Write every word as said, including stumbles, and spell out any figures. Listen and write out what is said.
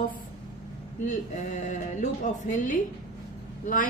Loop of Henle. Line.